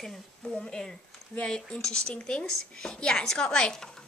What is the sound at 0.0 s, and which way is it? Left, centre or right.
A woman's voice, centre.